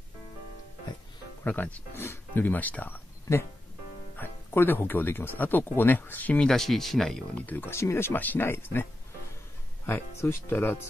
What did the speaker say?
はい。こんな感じ。塗りました。ね。はい。これで補強できます。あと、ここね、染み出ししないようにというか、染み出しまあしないですね。はい。そしたら